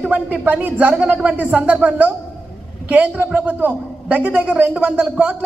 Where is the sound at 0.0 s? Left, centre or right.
Centre.